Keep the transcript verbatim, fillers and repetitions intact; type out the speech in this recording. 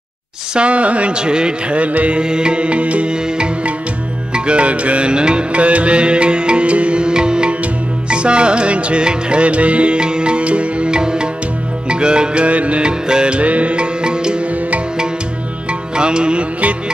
सांझ ढले गगन तले, सांझ ढले गगन तले, हम।